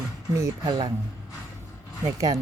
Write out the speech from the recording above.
มีพลัง ในการ